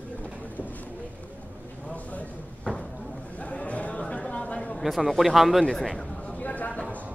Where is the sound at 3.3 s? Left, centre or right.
Left.